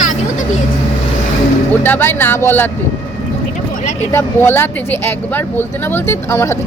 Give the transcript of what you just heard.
আগেও তো দিয়েছি। ওটা ভাই না বলাতে, এটা বলা। এটা বলাতে যে একবার বলতে না বলতে আমার হাতে।